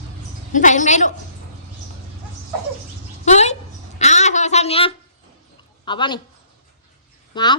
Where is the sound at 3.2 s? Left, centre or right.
Centre.